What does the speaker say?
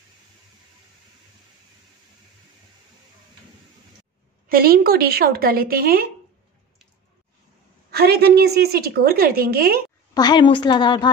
तलीम को dish out कर लेते हैं। हरे धनिया से इसे टिकोर कर देंगे। बाहर मूसलाधार।